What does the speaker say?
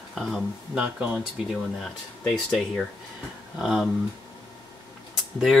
Not going to be doing that. They stay here. There.